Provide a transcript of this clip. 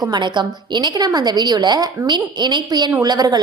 வணக்கம். இன்னைக்கு நம்ம அந்த வீடியோல மின் இணைப்பு எண் உள்ளவர்கள்.